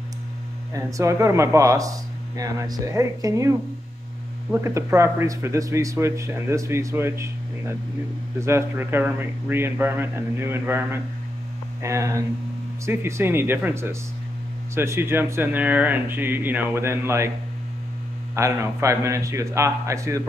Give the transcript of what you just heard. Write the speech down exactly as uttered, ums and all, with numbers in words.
And so I go to my boss and I say, hey, can you look at the properties for this vSwitch and this vSwitch in the new disaster recovery environment and the new environment, and see if you see any differences. So she jumps in there and she, you know, within like, I don't know, five minutes, she goes, ah, I see the